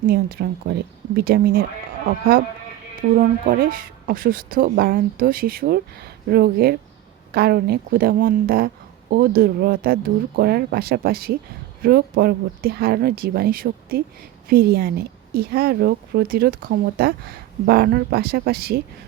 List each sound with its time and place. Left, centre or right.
0.1 s a woman's voice: right